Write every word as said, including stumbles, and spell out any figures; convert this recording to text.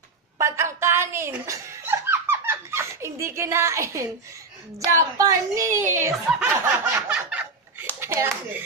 Pag ang kanin, hindi kinain, Japanese! Kaya,